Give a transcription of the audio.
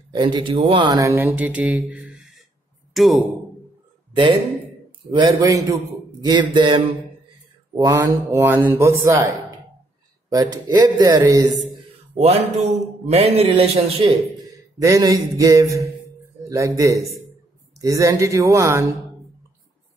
Entity 1 and entity 2, then we are going to give them 1 1 in both sides. But if there is 1 to many relationship, then we give like this. This is entity 1.